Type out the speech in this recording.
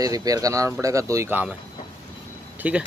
Repair करना पड़ेगा, दो ही काम है, ठीक है।